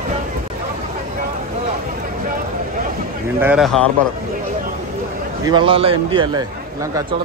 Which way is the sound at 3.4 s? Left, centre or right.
Centre.